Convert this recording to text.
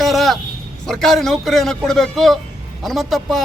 ಸರ್ಕಾರಿ ನೌಕರಿಯನ್ನು ಕೊಡಬೇಕು. ಹನುಮಂತಪ್ಪ.